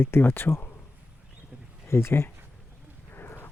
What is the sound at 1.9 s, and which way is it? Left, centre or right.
Speech, left.